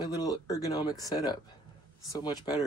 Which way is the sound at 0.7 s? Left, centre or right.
Centre.